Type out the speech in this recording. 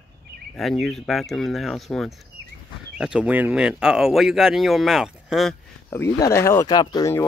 I hadn't used the bathroom in the house once. That's a win-win. Uh-oh, what you got in your mouth, huh? Have you got a helicopter in your